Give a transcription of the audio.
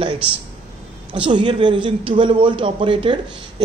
lights. So here we are using 12 volt operated